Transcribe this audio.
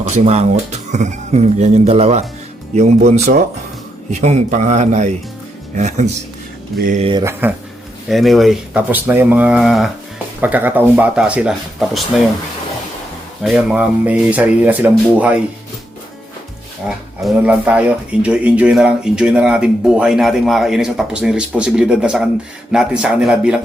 Kasi mangot. Yan yung dalawa. Yung bunso, yung panganay. Yan. Bira. Anyway, tapos na yung mga pagkakataong bata sila. Tapos na yun. Ngayon, mga may sarili na silang buhay. Ah, ano na lang tayo, enjoy, enjoy na lang, enjoy na lang natin buhay natin, mga kainags. Tapos na yung responsibilidad natin sa kanila bilang